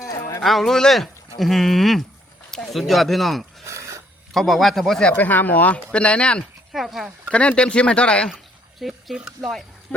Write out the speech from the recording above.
เอาลุยเลย อื้อหือ สุดยอดพี่น้อง เขาบอกว่าถ้าบ่แซ่บไปหาหมอ เป็นไงแน่น ค่ะค่ะ คะแนนเต็ม10ให้เท่าไหร่ 10 10 100